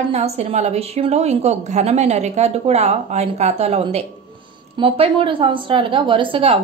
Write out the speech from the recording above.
ఆడిన సినిమాల విషయంలో ఇంకో ఘనమైన రికార్డు కూడా ఆయన ఖాతాలో ఉంది. 33 సంవత్సరాలుగా వరుసగా